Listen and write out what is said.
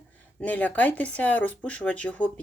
Не лякайтеся, розпушувач його.